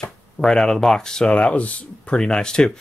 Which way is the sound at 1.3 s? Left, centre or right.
Left.